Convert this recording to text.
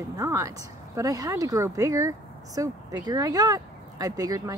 Not, but I had to grow bigger, so bigger I got. I biggered my